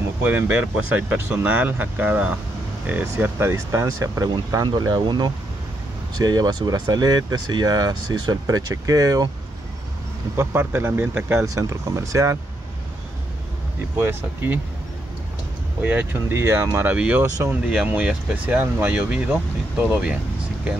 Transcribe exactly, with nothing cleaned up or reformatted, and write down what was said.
Como pueden ver, pues hay personal a cada eh, cierta distancia preguntándole a uno si ya lleva su brazalete, si ya se hizo el prechequeo. Y pues parte del ambiente acá del centro comercial. Y pues aquí hoy ha hecho un día maravilloso, un día muy especial, no ha llovido y todo bien. Así que